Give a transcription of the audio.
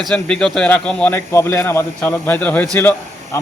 বিগত এরকম অনেক প্রবলেম আমাদের চালক ভাইদের হয়েছিল।